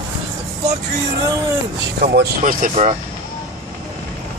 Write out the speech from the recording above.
What the fuck are you doing? Come on, it's twisted, bro.